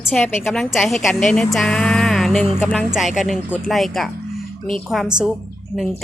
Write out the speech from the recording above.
แชร์เป็นกำลังใจให้กันได้นะจ้าหนึ่งกำลังใจกับหนึ่งกดไลค์ก็ มีความสุขหนึ่ง